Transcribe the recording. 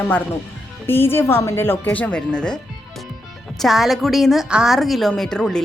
മറന്നു, PJ ഫാമിന്റെ location വരുന്നത് ചാലക്കുടിയിൽ നിന്ന് 6 കിലോമീറ്റർ ഉള്ളിൽ.